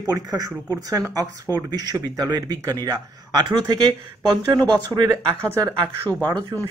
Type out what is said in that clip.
পরীক্ষা শুরু করছেন অক্সফোর্ড বিশ্ববিদ্যালয়ের বিজ্ঞানীরা। 18 থেকে 55 বছরের 1112 জন।